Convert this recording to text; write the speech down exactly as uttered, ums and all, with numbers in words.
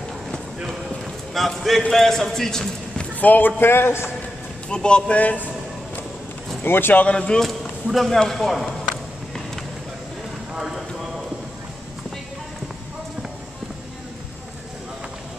Now today class, I'm teaching forward pass, football pass. And what y'all gonna do? Who doesn't have a partner? All right, you.